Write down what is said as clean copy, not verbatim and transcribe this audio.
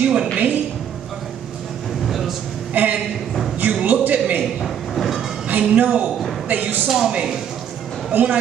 You and me? And you looked at me. I know that you saw me. And when I